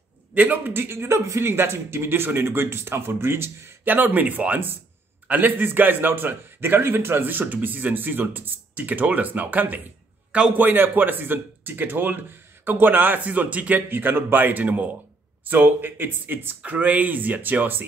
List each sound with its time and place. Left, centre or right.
0.3 s a man's voice: right
1.4 s a man's voice: right